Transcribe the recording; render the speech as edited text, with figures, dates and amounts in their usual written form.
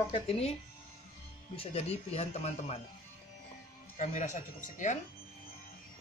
Rocket ini bisa jadi pilihan teman-teman. Kami rasa cukup sekian.